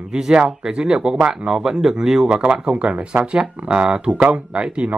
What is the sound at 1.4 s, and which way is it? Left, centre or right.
Speech, centre.